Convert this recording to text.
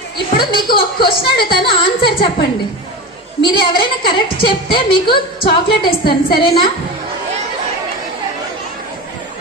ఇప్పుడు మీకు ఒక క్వశ్చన్ అడుగుతాను, ఆన్సర్ చెప్పండి. మీరు ఎవరైనా కరెక్ట్ చెప్తే మీకు చాక్లెట్ ఇస్తాను, సరేనా?